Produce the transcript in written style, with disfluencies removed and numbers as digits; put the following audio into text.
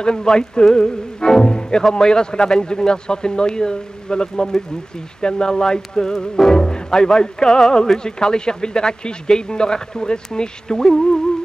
און ווייטער. איך האב מורא אז כ'דארף וועלן זאגן אז ס'האט אן אויער, וועל איך מיר מוזן צושטעלן א לייטער. איי וויי קאליש, קאליש, איך וויל דיר א קיש געבן נאר איך טאר עס נישט טוען.